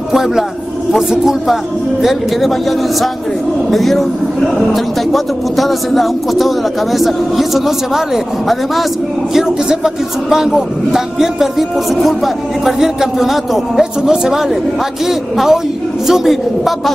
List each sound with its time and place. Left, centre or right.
0.1 s a man's voice: centre
3.7 s a man's voice: centre
9.3 s a man's voice: centre